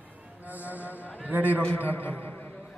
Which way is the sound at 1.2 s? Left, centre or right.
Right.